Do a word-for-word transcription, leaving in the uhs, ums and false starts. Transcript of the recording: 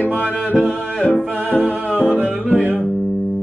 Minor I have found. Hallelujah.